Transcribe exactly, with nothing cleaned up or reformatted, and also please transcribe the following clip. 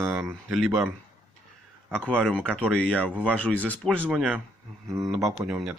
Либо аквариумы, которые я вывожу из использования. На балконе у меня